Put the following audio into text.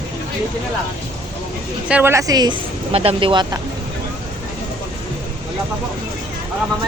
Sir, wala si Madam Diwata. Wala pa po. Baka mamaya.